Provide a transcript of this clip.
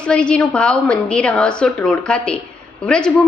ઈશ્વરીજીનું ભાવ મંદિર, હાંસોટ રોડ ખાતે વ્રજભૂમિ.